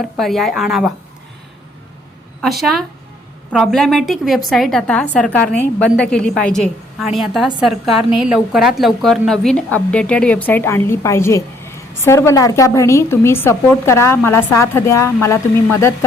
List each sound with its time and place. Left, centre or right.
0.0 s a woman's voice: centre
2.4 s a woman's voice: centre